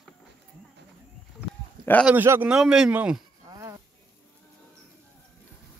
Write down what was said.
Ah, eu não jogo não, meu irmão.